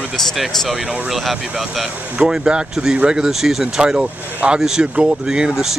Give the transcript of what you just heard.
With the stick, so you know, we're really happy about that. Going back to the regular season title, obviously a goal at the beginning of the